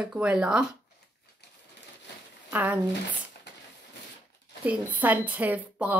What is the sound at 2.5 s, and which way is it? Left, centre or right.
Speech, right.